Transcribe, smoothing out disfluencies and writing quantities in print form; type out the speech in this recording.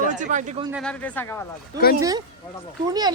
Party कोण देणार ते सांगा मला. कोणची? तू नाही.